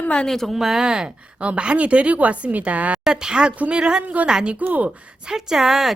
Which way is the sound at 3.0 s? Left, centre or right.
Centre.